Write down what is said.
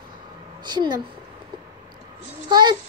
Şimdi. Hayır.